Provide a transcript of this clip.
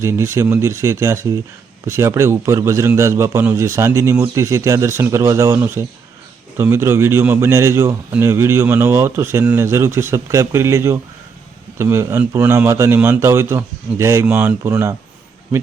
જે નીચે મંદિર છે ત્યાં છે. પછી આપણે ઉપર બજરંગદાસ બાપાનું જે ચાંદીની મૂર્તિ છે ત્યાં દર્શન કરવા જવાનું છે. તો મિત્રો, વિડીયોમાં બન્યા રહેજો અને વિડીયોમાં નવા હો તો ચેનલને જરૂરથી સબસ્ક્રાઈબ કરી લેજો. તમે અન્નપૂર્ણા માતાની માનતા હોય તો જય મા અન્નપૂર્ણા.